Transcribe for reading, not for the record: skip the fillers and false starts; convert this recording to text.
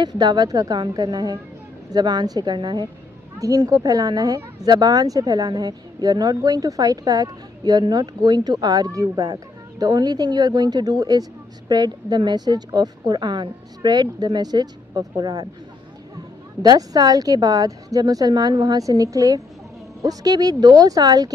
सिर्फ दावत का काम करना है, ज़बान से करना है, दीन को फैलाना है, ज़बान से फैलाना है। You are not going to fight back, you are not going to argue back. The only thing you are going to do is spread the message of Quran, spread the message of Quran. 10 साल के बाद जब मुसलमान वहाँ से निकले, उसके भी 2 साल के।